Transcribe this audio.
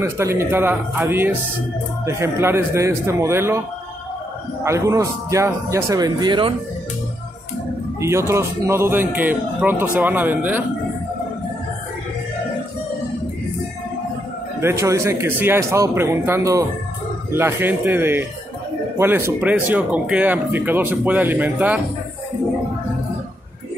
Está limitada a 10 ejemplares de este modelo. Algunos ya se vendieron y otros no duden que pronto se van a vender. De hecho, dicen que sí ha estado preguntando la gente de cuál es su precio, con qué amplificador se puede alimentar.